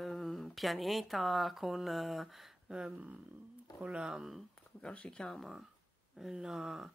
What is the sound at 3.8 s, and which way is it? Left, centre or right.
Speech, right.